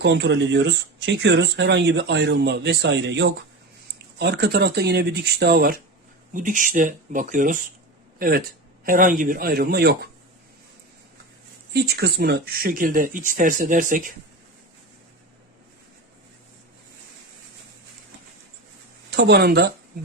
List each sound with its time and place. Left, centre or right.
0.0 s speech: right
11.7 s speech: right
19.1 s speech: right